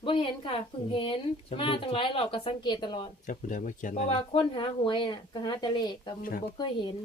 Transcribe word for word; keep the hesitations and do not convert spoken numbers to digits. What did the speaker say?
บ่เห็นค่ะเพิ่งเห็นมาตั้งหลายรอบก็สังเกตตลอด เจ้าผู้ใดมาเขียนไว้ เพราะว่าคนหาหวยน่ะก็หาแต่เลขก็มันบ่เคยเห็น